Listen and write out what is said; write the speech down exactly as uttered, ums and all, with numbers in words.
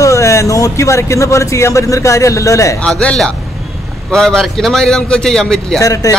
നോക്കി വരയ്ക്കുന്ന പോലെ ചെയ്യാൻ പറ്റുന്ന ഒരു കാര്യമല്ലല്ലോ അല്ലേ? അതല്ല, വരയ്ക്കണ മാതിരി നമുക്ക് ചെയ്യാൻ പറ്റില്ല. ചിരട്ട.